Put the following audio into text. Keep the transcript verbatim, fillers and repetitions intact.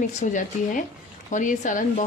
Mix हो जाती है और ये सालन बहुत।